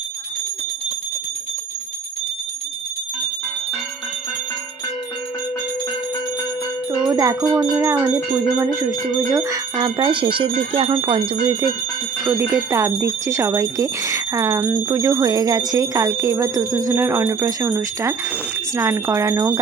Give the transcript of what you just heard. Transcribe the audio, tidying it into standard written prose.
তো দেখো বন্ধুরা, আমাদের পুজো মানে ষষ্ঠী পুজো প্রায় শেষের দিকে। এখন পঞ্চপ্রদীপের তাপ দিচ্ছে সবাইকে। পুজো হয়ে গেছে। কালকে এবার তুতুন সোনার অন্নপ্রাশন অনুষ্ঠান, স্নান করানো।